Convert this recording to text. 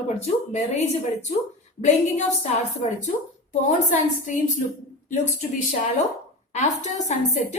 പഠിച്ചു, mirage പഠിച്ചു, blinking of stars പഠിച്ചു, ponds and streams looks to be shallow after sunset.